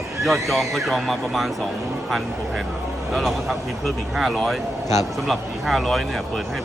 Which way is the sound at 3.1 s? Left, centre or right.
Centre.